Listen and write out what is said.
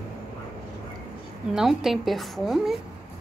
Não tem perfume.